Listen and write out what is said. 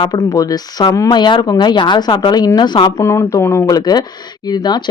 சாப்பிடும்போது செம்மையாக இருக்குங்க. யார் சாப்பிட்டாலும் இன்னும் சாப்பிட்ணுன்னு தோணும் உங்களுக்கு. இதுதான்.